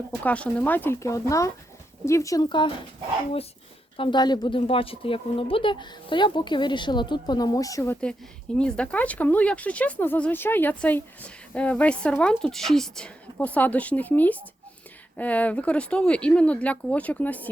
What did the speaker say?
Поки що немає, тільки одна дівчинка. Ось. Там далі будемо бачити, як воно буде. То я поки вирішила тут понамощувати гнізда качкам. Ну, якщо чесно, зазвичай я цей весь сервант, тут 6 посадочних місць, використовую іменно для квочок насіння.